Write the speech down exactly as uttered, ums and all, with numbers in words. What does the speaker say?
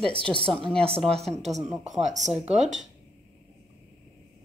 That's just something else that I think doesn't look quite so good.